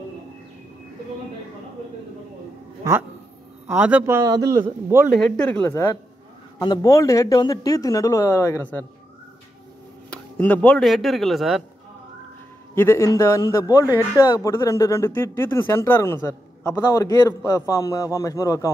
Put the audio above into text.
அது இல்லை sir, bolt head இருக்குல்ல சார், அந்த போல்டு ஹெட்டை வந்து டீத்துக்கு நடுவில் வர வைக்கிறேன் சார். இந்த போல்டு ஹெட்டு இருக்குல்ல சார், இது இந்த போல்டு ஹெட்டு ஆகப்படுது ரெண்டு டீத்துக்கும் சென்டராக இருக்கணும் சார். அப்போ தான் ஒரு கியர் ஃபார்மேஷன் மாதிரி ஒர்க் ஆகும்.